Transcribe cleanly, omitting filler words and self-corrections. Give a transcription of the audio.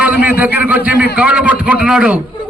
మీ దగ్గరికి వచ్చి మీ కాళ్ళు పట్టుకుంటున్నాడు.